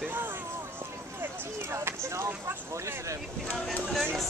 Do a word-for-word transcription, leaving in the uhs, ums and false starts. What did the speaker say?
No.